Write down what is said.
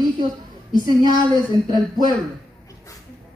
Prodigios y señales entre el pueblo.